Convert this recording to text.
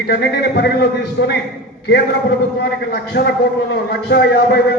వీటన్నిటిని పరిగణలో తీసుకొని కేంద్ర ప్రభుత్వానికి లక్షల కోట్లలో 1,50,000.